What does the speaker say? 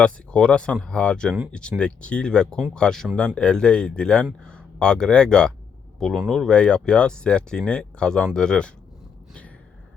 Horasan harcının içinde kil ve kum karışımından elde edilen agrega bulunur ve yapıya sertliğini kazandırır.